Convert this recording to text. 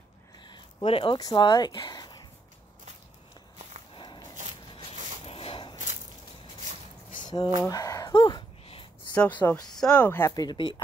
What it looks like. So, whew, so, so, so happy to be